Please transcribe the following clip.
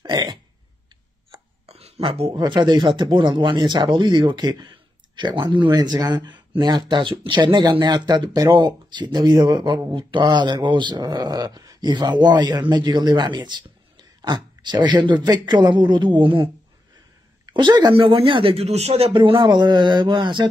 Ma boh, frate, hai fatto buono a luvà 'a miezo 'a politica, perché, cioè, quando uno pensa che non è arte, cioè, non è che non è arte, però si Davide proprio buttata, cosa, gli fa guai, è meglio che leva 'a miezo. Ah, stai facendo il vecchio lavoro tuo, mo. Lo sai che mio cognato è ghiuto 'o stadio a vedé 'o Napoli,